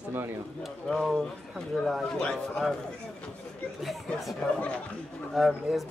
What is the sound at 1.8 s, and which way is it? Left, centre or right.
Speech, centre.